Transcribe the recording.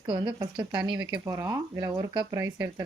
வந்து ஃபஸ்ட்டு தண்ணி வைக்க போகிறோம். இதில் 1 கப் ரைஸ் எடுத்து.